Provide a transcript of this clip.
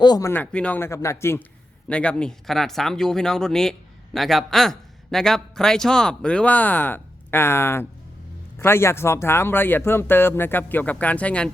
อ้มันหนักพี่น้องนะครับหนักจริงนะครับนี่ขนาด 3U พี่น้องรุ่นนี้นะครับอ่ะนะครับใครชอบหรือว่า ใครอยากสอบถามรายละเอียดเพิ่มเติมนะครับเกี่ยวกับการใช้งาน